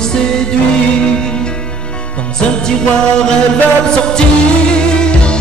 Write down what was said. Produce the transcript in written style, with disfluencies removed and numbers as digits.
Séduire. Dans un tiroir, elles veulent sortir.